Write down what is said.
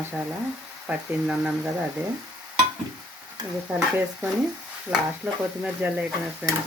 మసాలా పట్టింది అన్నాను కదా, అదే. ఇది కలిపేసుకొని లాస్ట్లో కొత్తిమీర జల్లేయటమే ఫ్రెండ్స్.